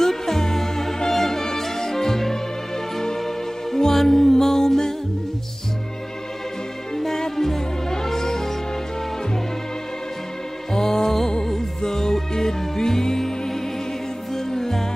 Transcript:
The past. One moment's madness, although it be the last.